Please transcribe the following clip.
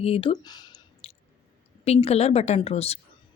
ಇದು pink colour button rose.